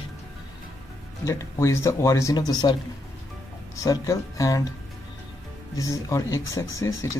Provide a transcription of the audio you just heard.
Let O is the origin of the circle, and this is our x-axis, it